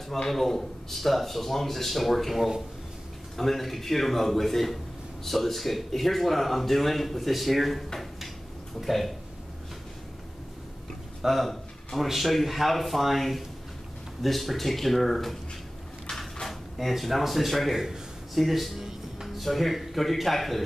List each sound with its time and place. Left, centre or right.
0.3 s a man's voice: centre
8.8 s a man's voice: centre
11.2 s a man's voice: centre
16.7 s a man's voice: centre
17.7 s a man's voice: centre
18.3 s speech: centre